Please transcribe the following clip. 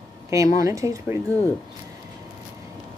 Came on. It tastes pretty good.